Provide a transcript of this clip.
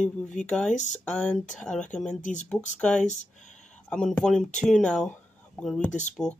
With you guys, and I recommend these books, guys. I'm on volume 2 now. I'm gonna read this book.